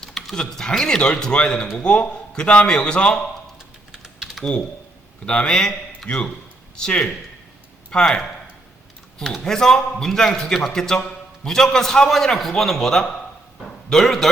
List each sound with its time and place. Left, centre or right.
0.0 s a man's voice: centre
4.5 s a man's voice: left
9.4 s a man's voice: centre
13.7 s dog: centre